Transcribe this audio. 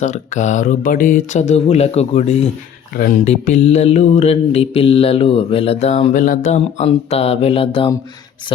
సర్కారు బడి చదువులకు గుడి, రండి పిల్లలు రండి పిల్లలు, వెళదాం వెళదాం అంతా వెళదాం.